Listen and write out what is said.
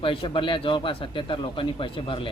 पैसे भरले, जवळपास 77 लोकांनी पैसे भरले.